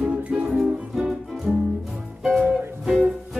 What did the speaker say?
(no speech)